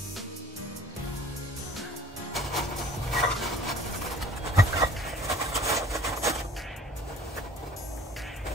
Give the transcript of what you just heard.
(no speech)